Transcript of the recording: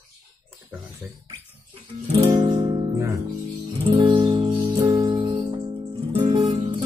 Kita cek. Nah.